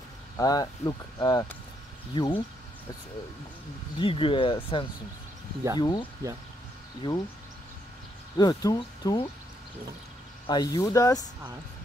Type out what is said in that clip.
Look, you, it's big sentence. Yeah. You, you, no, tu ayudas.